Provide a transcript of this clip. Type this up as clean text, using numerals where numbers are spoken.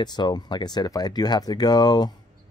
So like I said, if I do have to go,